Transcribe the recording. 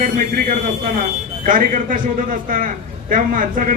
मैत्री करत असताना, कार्यकर्ता शोधत असताना त्या माणसाकडे.